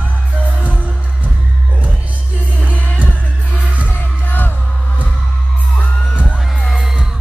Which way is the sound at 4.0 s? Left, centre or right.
Left.